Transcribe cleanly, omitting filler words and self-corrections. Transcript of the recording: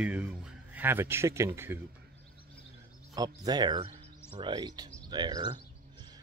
You have a chicken coop up there, right there.